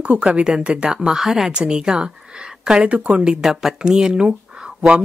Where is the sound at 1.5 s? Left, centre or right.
Centre.